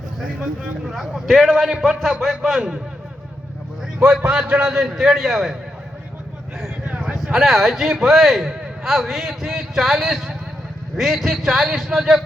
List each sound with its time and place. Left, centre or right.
0.9 s speech: centre
4.0 s a man's voice: centre
6.8 s a sound: right
7.1 s speech: centre